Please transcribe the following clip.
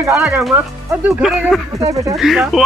ଗାଡ଼ା ମା। ତୁ ଘରେ কোথায় বেটা?